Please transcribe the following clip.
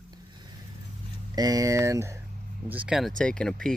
And I'm just kind of taking a peek.